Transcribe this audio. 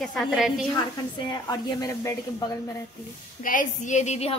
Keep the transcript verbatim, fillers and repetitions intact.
के साथ रहती हूँ। झारखंड से है और ये मेरे बेड के बगल में रहती है। गाइस ये दीदी हम।